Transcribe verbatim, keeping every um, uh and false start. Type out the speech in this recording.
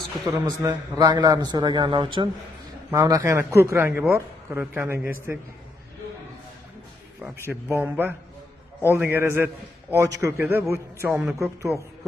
Skuterimizni ranglarini so'raganlar uchun mana bunaqa yana ko'k rangi bor, ko'rayotganingizdek, вообще bomba. Oldingi R Z och ko'k edi, bu темный ko'k, to'q.